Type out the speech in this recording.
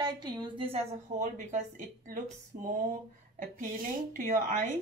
I like to use this as a whole because it looks more appealing to your eye.